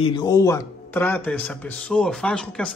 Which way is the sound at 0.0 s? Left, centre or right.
Centre.